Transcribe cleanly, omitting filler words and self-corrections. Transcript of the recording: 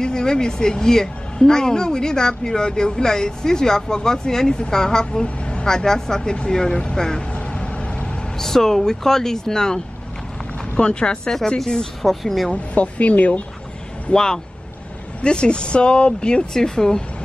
Using, maybe it's a year. No. And you know, within that period, they will be like, since you have forgotten, anything can happen at that certain period of time. So we call this now contraceptives for female. For female. Wow, this is so beautiful.